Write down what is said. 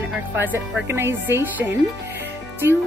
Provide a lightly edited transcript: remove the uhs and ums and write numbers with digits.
Our closet organization. Do